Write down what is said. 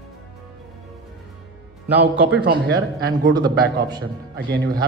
Now copy from here and go to the back option. Again, you have